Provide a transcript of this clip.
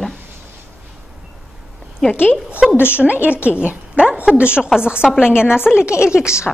Yoki xuddi shuni erkagi, da, xuddi shu hozir hisoblangan narsa, lekin erkak kishi.